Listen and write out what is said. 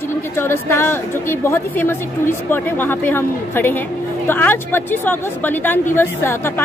दार्जिलिंग के चौरस्ता जो कि बहुत ही फेमस एक टूरिस्ट स्पॉट है, वहाँ पे हम खड़े हैं। तो आज 25 अगस्त बलिदान दिवस का।